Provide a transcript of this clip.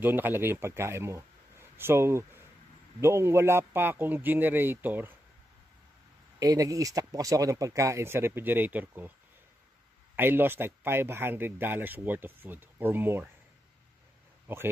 Doon nakalagay yung pagkain mo. So, noong wala pa akong generator, eh nag-i-stock po kasi ako ng pagkain sa refrigerator ko. I lost like $500 worth of food or more. Okay?